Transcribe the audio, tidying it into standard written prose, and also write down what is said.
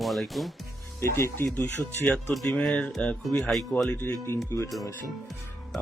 আলাইকুম। এটি একটি 276 ডিমের খুবই হাই কোয়ালিটির একটি ইনকিউবেটর মেশিন।